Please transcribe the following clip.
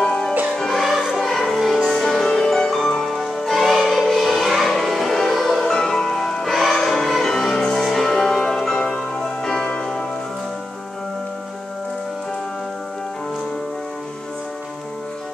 We're the perfect two. Baby, me and you. We're the perfect two.